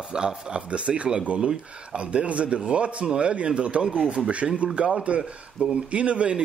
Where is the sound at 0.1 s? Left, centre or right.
Right.